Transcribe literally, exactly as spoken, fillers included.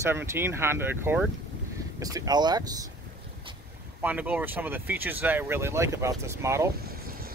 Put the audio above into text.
seventeen Honda Accord. It's the L X. I wanted to go over some of the features that I really like about this model.